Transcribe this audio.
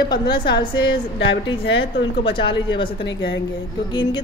15 साल से डायबिटीज़ है तो इनको बचा लीजिए, बस इतने कहेंगे, क्योंकि इनके।